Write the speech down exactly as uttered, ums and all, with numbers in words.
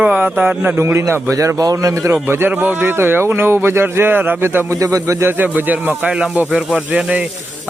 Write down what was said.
આ હતા આજના ડુંગળીના બજાર ભાવને મિત્રો, બજાર ભાવ જોઈએ તો એવું ને એવું બજાર છે, રાબેતા મુજબ જ બજાર છે. બજારમાં કાંઈ લાંબો ફેરફાર છે નહીં.